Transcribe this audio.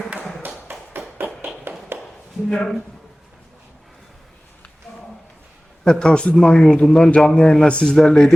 Evet, Tarsus İdman Yurdu'ndan canlı yayınla sizlerleydik.